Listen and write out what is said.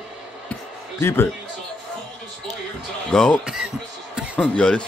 Peep it. Go. Yo, this.